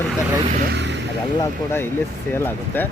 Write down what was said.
ರೈತರು, ಅದೆಲ್ಲ ಕೂಡ ಇಲ್ಲಿ ಸೇಲ್ ಆಗುತ್ತೆ.